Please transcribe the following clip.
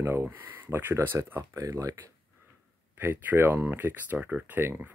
Like, should I set up a like Patreon Kickstarter thing?